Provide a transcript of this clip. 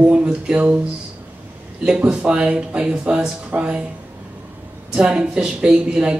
Born with gills, liquefied by your first cry, turning fish baby like.